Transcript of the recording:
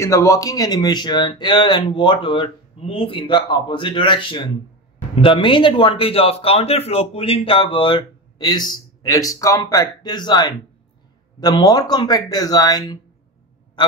In the walking animation, air and water move in the opposite direction. The main advantage of counterflow cooling tower is its compact design. The more compact design,